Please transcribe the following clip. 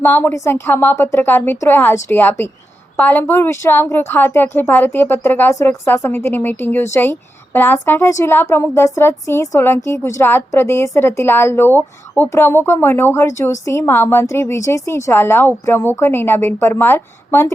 મોટી સંખ્યામાં પત્રકાર મિત્રોએ હાજરી આપી. પાલનપુર વિશ્રામગૃહ ખાતે અખિલ ભારતીય પત્રકાર સુરક્ષા સમિતિની મીટિંગ યોજાઈ. બનાસકાંઠા જિલ્લા પ્રમુખ દશરથસિંહ સોલંકી, ગુજરાત પ્રદેશ રતિલાલ લો, ઉપપ્રમુખ મનોહર જોશી, મહામંત્રી વિજયસિંહ ઝાલા, ઉપપ્રમુખ નૈનાબેન પરમાર, મંત્રી.